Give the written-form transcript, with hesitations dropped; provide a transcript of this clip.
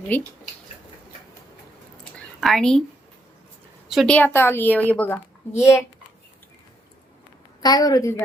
आणि सुटी आता आली आहे. ये बघा, ये. काय करत होतीस?